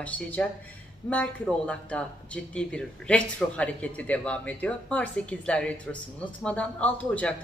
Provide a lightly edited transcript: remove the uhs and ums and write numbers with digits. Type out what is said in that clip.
Başlayacak. Merkür Oğlak'ta ciddi bir retro hareketi devam ediyor. Mars İkizler retrosunu unutmadan 6 Ocak'ta.